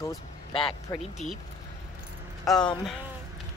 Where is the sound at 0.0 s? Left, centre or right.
Centre.